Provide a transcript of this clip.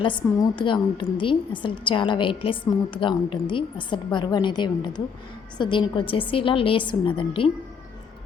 స్మూత్గా ఉంటుంది, అసలు చాలా వెయిట్లెస్ స్మూత్గా ఉంటుంది, అసలు బరువు అనేది ఉండదు. సో దీనికి వచ్చేసి ఇలా లేస్ ఉన్నదండి.